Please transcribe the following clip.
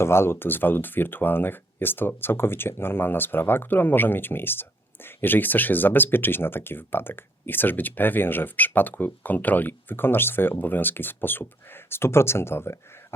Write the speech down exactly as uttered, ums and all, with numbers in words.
Kryptowalut, z walut wirtualnych. Jest to całkowicie normalna sprawa, która może mieć miejsce. Jeżeli chcesz się zabezpieczyć na taki wypadek i chcesz być pewien, że w przypadku kontroli wykonasz swoje obowiązki w sposób stuprocentowy,